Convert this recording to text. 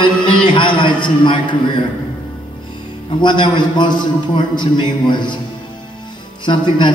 Been many highlights in my career, and one that was most important to me was something that